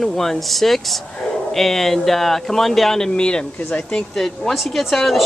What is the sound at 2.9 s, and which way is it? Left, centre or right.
Speech, centre.